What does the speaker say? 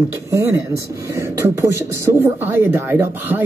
Cannons to push silver iodide up high.